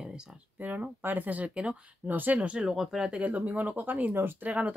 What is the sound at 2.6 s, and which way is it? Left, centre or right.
Speech, centre.